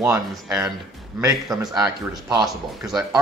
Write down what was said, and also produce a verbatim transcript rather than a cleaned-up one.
Ones and make them as accurate as possible, because I